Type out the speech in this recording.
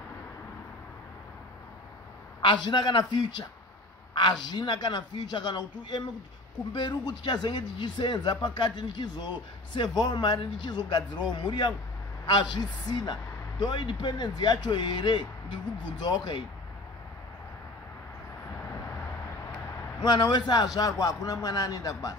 Hazvina kana future, hazvina kana future. Kana kuti ueme kuti kumberi uku tichazenge tichisenza pakati, ndichizosevhawo mari, ndichizogadzirawo mhuri yangu, hazvisina. Ndo independence yacho here? Ndiri kubvunzawo kai. Mwana wese azvarwa, hakuna mwana anoenda kubasa.